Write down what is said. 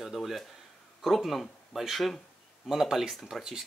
Довольно крупным, большим монополистом практически.